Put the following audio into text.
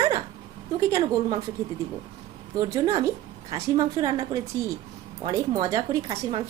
না, তোকে কেন গরুর মাংস খেতে দিব? তোর জন্য আমি খাসির মাংস রান্না করেছি, অনেক মজা করে খাসির মাংস।